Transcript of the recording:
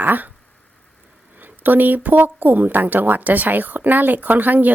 ตัวนี้พวกกลุ่มต่างจังหวัดจะใช้หน้าเหล็กค่อนข้างเยอะ